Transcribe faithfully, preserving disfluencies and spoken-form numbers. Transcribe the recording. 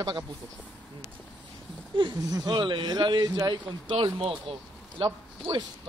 Pa' capuzos. Ole, lo ha dicho ahí con todo el moco. Lo ha puesto.